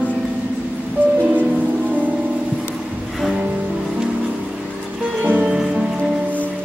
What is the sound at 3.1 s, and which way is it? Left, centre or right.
Music, centre.